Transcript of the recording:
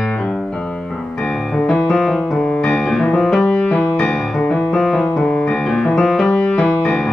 (no speech)